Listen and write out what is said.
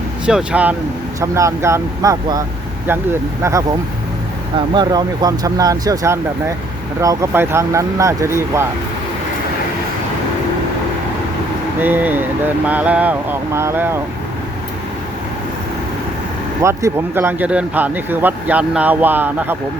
เชี่ยวชาญชำนาญการมากกว่าอย่างอื่นนะครับผม เมื่อเรามีความชำนาญเชี่ยวชาญแบบไหน เราก็ไปทางนั้นน่าจะดีกว่า นี่เดินมาแล้วออกมาแล้ว วัดที่ผมกำลังจะเดินผ่านนี่คือวัดยานนาวานะครับผม